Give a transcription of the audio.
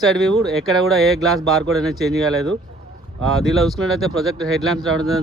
Side view ఎక్కడ కూడా ఏ glass bar కూడా అనేది చేంజ్ కాలేదు. దీనిలో చూసుకున్నట్టయితే projector head lamps రావడం.